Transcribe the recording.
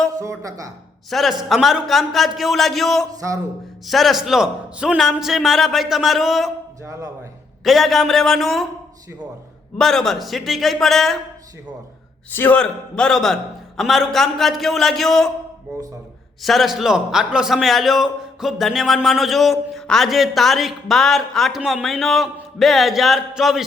100%. સરસ. અમારું કામકાજ કેવું લાગ્યું? સારું. સરસ. લો, શું નામ છે મારા ભાઈ તમારું? ઝાલાભાઈ. કયા ગામ રહેવાનું? શિહોર. બરોબર. સિટી કઈ પડે? શિહોર. સિહોર, બરોબર. અમારું કામકાજ કેવું લાગ્યું? બહુ સારું. સરસ. લો, આટલો સમય આલ્યો, ખૂબ ધન્યવાદ માનું છું. આજે તારીખ 12 8મો મહિનો 2024.